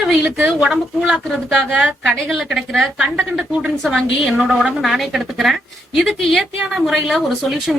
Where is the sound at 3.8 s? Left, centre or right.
Centre.